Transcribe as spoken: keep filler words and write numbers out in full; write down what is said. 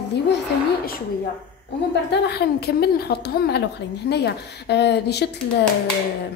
نخليوه ثاني شوية، ومن بعد راح نكمل نحطهم مع الآخرين. هنايا آه نشت.